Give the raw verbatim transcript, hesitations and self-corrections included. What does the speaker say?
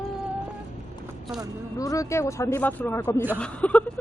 룰을 깨고 잔디밭으로 갈 겁니다.